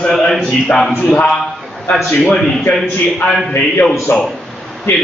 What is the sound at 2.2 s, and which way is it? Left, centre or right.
Speech, centre.